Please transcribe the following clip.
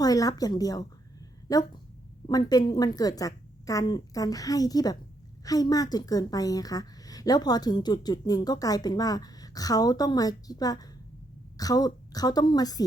อยรับอย่างเดียว แล้ว มันเกิดจากการให้ที่แบบให้มากจนเกินไปไงคะแล้วพอถึงจุดจุดหนึ่งก็กลายเป็นว่าเขาต้องมาคิดว่า เขาต้องมาเสีย